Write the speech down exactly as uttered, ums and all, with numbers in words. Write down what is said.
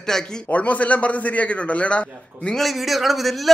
ആക്കി ഓൾമോസ്റ്റ് എല്ലാം പറഞ്ഞ് ശരിയാക്കിയിട്ടുണ്ടല്ലേടാ. നിങ്ങൾ ഈ വീഡിയോ കാണുമ്പോൾ ഇതെല്ലാം.